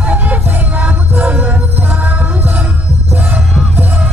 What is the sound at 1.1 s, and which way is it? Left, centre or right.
Music, right.